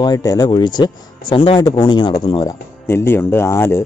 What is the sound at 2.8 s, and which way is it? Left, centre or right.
Speech, left.